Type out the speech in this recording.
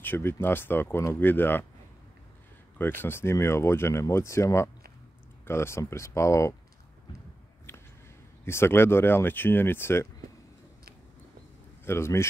Će biti nastavak onog videa kojeg sam snimio vođen emocijama kada sam prespavao i sagledao realne činjenice, razmišljao.